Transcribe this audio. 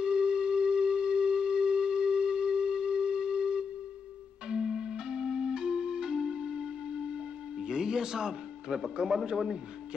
यही है साहब। तुम्हें पक्का मालूम चवन्नी?